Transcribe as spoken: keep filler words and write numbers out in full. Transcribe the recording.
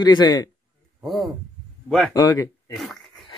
रहेछ। हो। ओके।